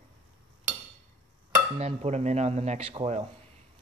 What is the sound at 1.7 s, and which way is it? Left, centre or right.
Dishes, right.